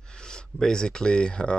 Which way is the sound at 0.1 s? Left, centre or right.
Left.